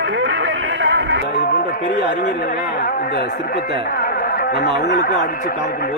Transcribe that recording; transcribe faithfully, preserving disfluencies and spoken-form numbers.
இது போன்ற பெரிய அறிஞர்கள்லாம் இந்த சிற்பத்தை நம்ம அவங்களுக்கும் அடித்து காமிக்கும்போது.